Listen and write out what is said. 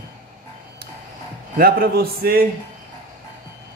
Dá pra você.